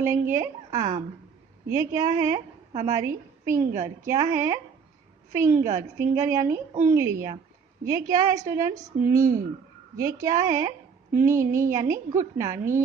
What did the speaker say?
बोलेंगे आर्म। ये क्या है? हमारी फिंगर। क्या है? फिंगर। फिंगर यानी उंगलियां। ये क्या है स्टूडेंट्स? नी। ये क्या है? नी। नी यानी घुटना। नी।